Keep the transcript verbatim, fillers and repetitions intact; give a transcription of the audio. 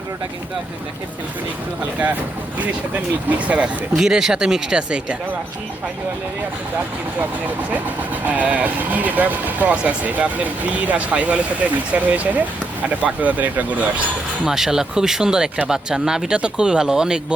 গরুটা কিন্তু আপনি দেখেন সেলফিনে একটু হালকা গিরের সাথে মিক্সার আছে। গিরের সাথে মিক্সড আছে এটা। এটা রাশি শাহিওয়ালেরই আপনার জাত, কিন্তু আপনার হচ্ছে আহ, গির এটা ক্রস আছে। এটা আপনার গির আর শাহিওয়ালের সাথে মিক্সার হয়েছে, একটা পাকড়া জাতের একটা গরু আসছে। মাশাআল্লাহ, খুবই সুন্দর একটা বাচ্চা। নাভিটা তো খুবই ভালো, অনেক।